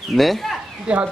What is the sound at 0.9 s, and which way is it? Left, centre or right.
Speech, right.